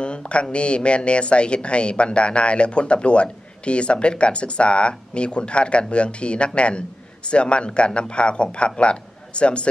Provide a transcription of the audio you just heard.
ຄັ້ງນີ້ແມ່ນແນໃສ່ເຮັດໃຫ້ບັນດານາຍ ແລະ ພົນຕຳຫຼວດທີ່ສຳເລັດການສຶກສາ ມີຄຸນທາດການເມືອງທີ່ໜັກແໜ້ນ, ເຊື່ອໝັ້ນການນຳພາຂອງພັກລັດ, ເຊື່ອມຊ